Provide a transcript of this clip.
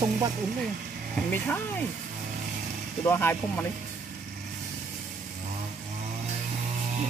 ตรงวัดอุ่นเลย ไม่ใช่ ตัวหายผมมาเลย